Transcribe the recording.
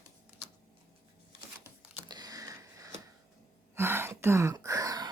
Так.